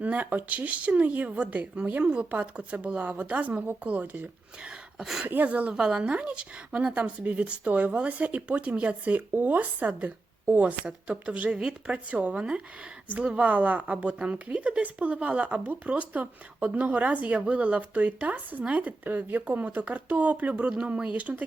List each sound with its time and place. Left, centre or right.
0.0 s a woman's voice: right
4.9 s speech: centre
5.2 s a woman's voice: right